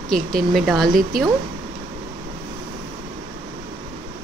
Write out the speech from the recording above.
Cake tin में डाल देती हूँ।